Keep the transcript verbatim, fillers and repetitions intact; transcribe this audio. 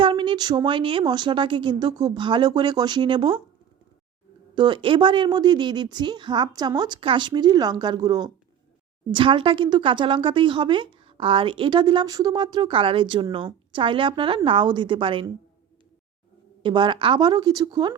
চার মিনিট সময় নিয়ে মশলাটাকে কিন্তু খুব ভালো করে কষিয়ে নেব। তো এবার এর মধ্যে দিয়ে দিচ্ছি হাফ চামচ কাশ্মীরি লঙ্কার গুঁড়ো। ঝালটা কিন্তু কাঁচা লঙ্কাতেই হবে, আর এটা দিলাম শুধুমাত্র কালারের জন্য, চাইলে আপনারা নাও দিতে পারেন। এবার আবারও কিছুক্ষণ।